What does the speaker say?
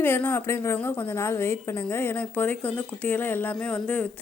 வேணும் அப்படின்றவங்க கொஞ்சம் நாள் வெயிட் பண்ணுங்கள். ஏன்னா இப்போதைக்கு வந்து குட்டியெல்லாம் எல்லாமே வந்து.